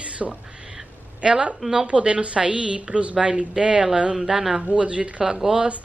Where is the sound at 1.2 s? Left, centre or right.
Right.